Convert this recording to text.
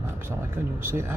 Maps icon, you'll see it.